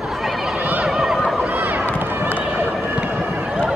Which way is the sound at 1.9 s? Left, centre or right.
Right.